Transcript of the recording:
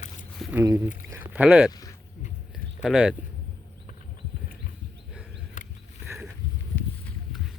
พระเลิศ พระเลิศ